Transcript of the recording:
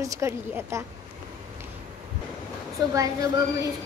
कर लिया था। सो गाइस अब हम इस।